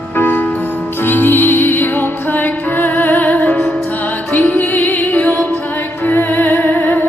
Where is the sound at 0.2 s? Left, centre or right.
Left.